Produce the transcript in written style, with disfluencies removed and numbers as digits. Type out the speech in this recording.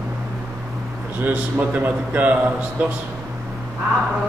Eso es matemáticas 2. Ah,